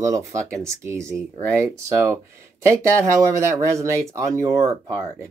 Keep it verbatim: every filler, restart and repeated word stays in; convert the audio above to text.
Little fucking skeezy, right? So take that however that resonates on your part. If